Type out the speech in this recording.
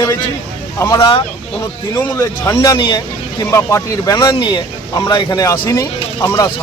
নেমেছি। আমরা কোনো তৃণমূলের ঝান্ডা নিয়ে কিংবা পার্টির ব্যানার নিয়ে আমরা এখানে আসিনি। আমরা।